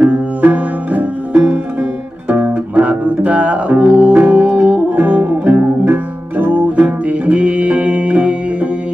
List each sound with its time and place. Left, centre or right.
0.0 s music: right